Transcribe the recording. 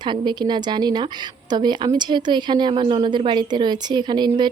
থাকবে কিনা জানি না, তবে আমি যেহেতু এখানে আমার ননদের বাড়িতে রয়েছি, এখানে।